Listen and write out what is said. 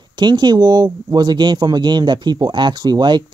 King K. Rool was a game from a game that people actually liked.